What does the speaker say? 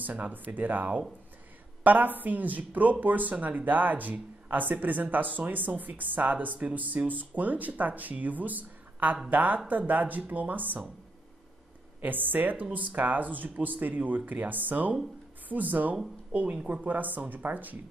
Senado Federal. Para fins de proporcionalidade, as representações são fixadas pelos seus quantitativos à data da diplomação, exceto nos casos de posterior criação, fusão ou incorporação de partido.